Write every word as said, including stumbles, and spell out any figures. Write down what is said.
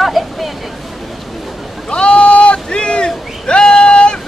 Etmeyecek. Katil!